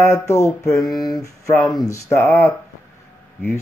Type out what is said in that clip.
Open from the start. You.